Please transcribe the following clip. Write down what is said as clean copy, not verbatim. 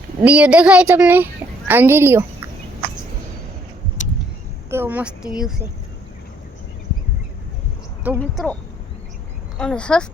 બીજો દેખાય તમને? આંજલીઓ, કેવો મસ્ત વ્યૂ છે. તો મિત્રો, અને.